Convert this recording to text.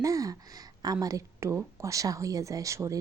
না আমার একটু কষা হয়ে যায় শরীর।